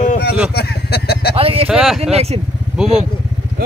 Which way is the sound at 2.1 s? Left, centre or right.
Right.